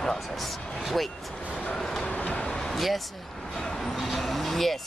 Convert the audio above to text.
Process. Wait. Yes. Yes.